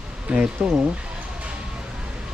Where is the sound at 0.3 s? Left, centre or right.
Right.